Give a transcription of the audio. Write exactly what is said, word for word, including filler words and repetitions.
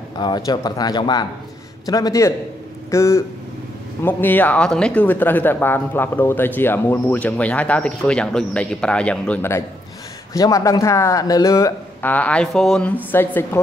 ចុះប្រាថ្នាចង់បាន។ ចំណុចមួយទៀតគឺមុខងារអស់ទាំងនេះគឺវាត្រូវតែបានផ្លាស់ប្ដូរទៅជាមូលមូលចឹងវិញហើយតើគេធ្វើយ៉ាងដូចម្ដេចគេប្រើយ៉ាងដូចម្ដេចខ្ញុំអត់ដឹងថានៅលើ iPhone six six Plus។